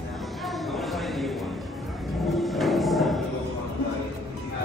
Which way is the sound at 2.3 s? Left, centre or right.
Centre.